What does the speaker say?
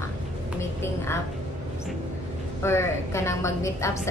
Meeting up or kanang mag-meet up sa.